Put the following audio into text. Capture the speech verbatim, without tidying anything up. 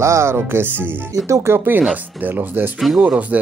Claro que sí. ¿Y tú qué opinas de los desfiguros de